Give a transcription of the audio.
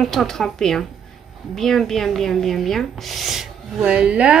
Longtemps trempé, hein. Bien, bien, bien, bien, bien. Voilà.